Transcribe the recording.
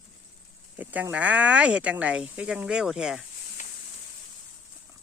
เฮ็ดจังไดเฮ็ดจังไดคือจังเร็วแท้